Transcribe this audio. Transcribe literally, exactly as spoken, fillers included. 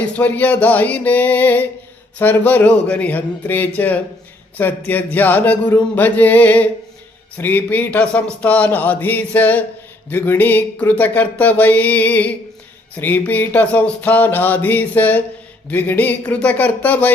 ఐశ్వర్యదాయినే సర్వరోగనిహంత్రే చ సత్యధ్యానగురుం భజే. శ్రీపీఠ సంస్థానాధీశ ద్విగుణీకృతకర్తవై శ్రీపీఠ సంస్థానాధీశ ద్విగుణీకృతకర్తవై.